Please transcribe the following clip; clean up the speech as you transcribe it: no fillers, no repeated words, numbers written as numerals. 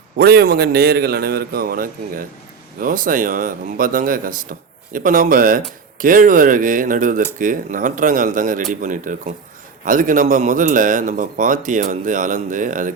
உழைவு மகன் நேயர்கள் அனைவருக்கும் வணக்கங்க. விவசாயம் ரொம்ப தாங்க கஷ்டம். இப்போ நம்ம கேழ்வரகு நடுவதற்கு நாற்றாங்கால் தாங்க ரெடி பண்ணிகிட்டு இருக்கோம். அதுக்கு நம்ம முதல்ல நம்ம பாத்தியை வந்து அளந்து அது.